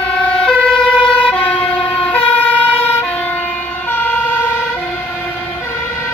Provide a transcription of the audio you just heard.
(no speech)